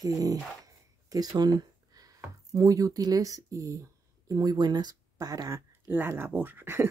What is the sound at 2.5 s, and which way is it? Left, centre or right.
Speech, right.